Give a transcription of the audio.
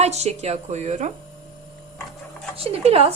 Ayçiçek yağı koyuyorum. Şimdi biraz